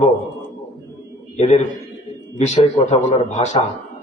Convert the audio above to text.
এদের বিষয়ে কথা বলার ভাষা।